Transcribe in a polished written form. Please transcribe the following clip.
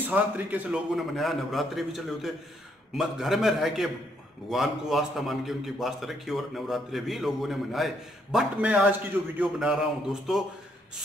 शांत तरीके से लोगों ने मनाया। नवरात्रे भी चले होते, घर में रह के भगवान को आस्था मान के उनकी आस्था रखी और नवरात्रे भी लोगों ने मनाए। बट मैं आज की जो वीडियो बना रहा हूं दोस्तों,